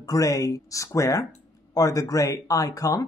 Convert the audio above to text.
gray square or the gray icon.